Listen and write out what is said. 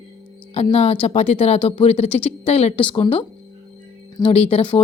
ಅದನ್ನ ಚಪಾತಿ ಥರ ಅಥವಾ ಪೂರಿ ಥರ ಚಿಕ್ಕ ಚಿಕ್ಕದಾಗಿ ಲಟ್ಟಿಸ್ಕೊಂಡು ನೋಡಿ ಈ ಥರ.